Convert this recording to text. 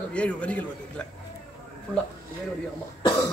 7 வரிகள் வருது இதில் ஃபுல்லாக 7 வரிகள். ஆமாம்.